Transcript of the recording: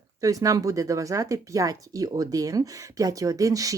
Тобто нам буде доважати 5,1, 5,1, 6.